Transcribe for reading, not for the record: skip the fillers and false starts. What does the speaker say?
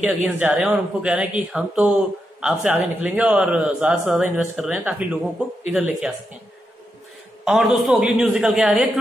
के अगेंस्ट जा रहे हैं और उनको कह रहे हैं कि हम तो आपसे आगे निकलेंगे और ज्यादा से ज्यादा इन्वेस्ट कर रहे हैं ताकि लोगों को इधर लेके आ सकें। और दोस्तों अगली न्यूज निकल के आ रही है।